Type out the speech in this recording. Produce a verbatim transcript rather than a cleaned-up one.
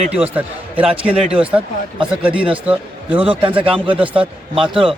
Narrative असतात, हे राजकीय नेरेटिव्ह असतात, असं कधी नसतं. विरोधक त्यांचं काम करत असतात, मात्र.